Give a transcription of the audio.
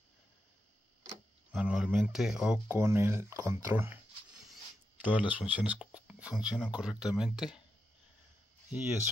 manualmente o con el control. Todas las funciones funcionan correctamente y es.